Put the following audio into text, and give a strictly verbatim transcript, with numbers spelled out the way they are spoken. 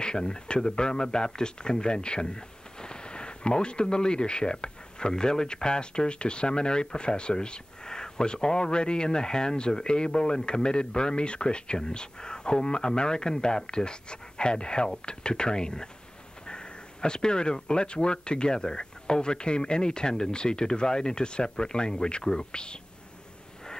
To the Burma Baptist Convention. Most of the leadership, from village pastors to seminary professors, was already in the hands of able and committed Burmese Christians whom American Baptists had helped to train. A spirit of let's work together overcame any tendency to divide into separate language groups.